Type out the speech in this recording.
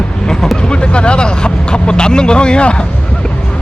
죽을 때까지 하다가 갚고 남는 거 형이야.